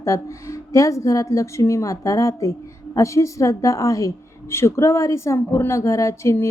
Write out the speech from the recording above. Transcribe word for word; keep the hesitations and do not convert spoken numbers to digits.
त्याच घरात लक्ष्मी माता राहते अशी श्रद्धा आहे. शुक्रवारी संपूर्ण घराची नीट.